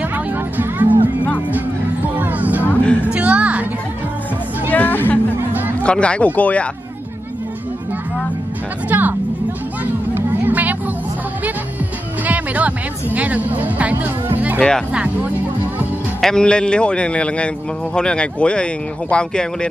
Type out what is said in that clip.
Chưa. Con gái của cô ấy ạ? Mẹ em không biết nghe mấy đâu ạ, mẹ em chỉ nghe được những cái từ những cái Thế à? Đơn giản thôi. Em lên lễ hội này là ngày hôm nay là ngày cuối rồi, hôm qua hôm kia em có lên.